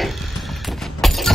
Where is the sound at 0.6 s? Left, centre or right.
Centre.